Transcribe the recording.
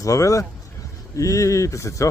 Зловили. І після цього.